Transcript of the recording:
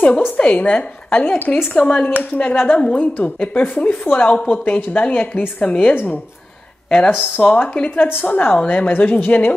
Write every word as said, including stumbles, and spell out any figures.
Eu gostei, né? A linha Kriska é uma linha que me agrada muito. É perfume floral potente da linha Kriska mesmo, era só aquele tradicional, né? Mas hoje em dia nem